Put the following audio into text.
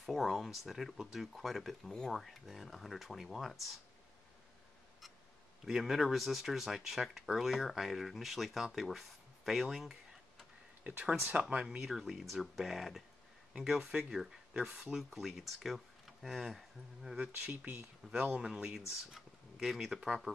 4 ohms that it will do quite a bit more than 120 watts. The emitter resistors I checked earlier, I had initially thought they were failing. It turns out my meter leads are bad. And go figure, they're Fluke leads. The cheapy Velleman leads gave me the proper